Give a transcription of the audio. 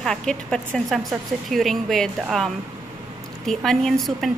Packet, but since I'm substituting with the onion soup and